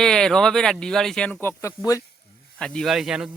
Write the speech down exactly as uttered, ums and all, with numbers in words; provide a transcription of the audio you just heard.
એ રોમાબેન, આ દિવાળી છે એનું કોક તક બોલ. આ દિવાળી છે એનું.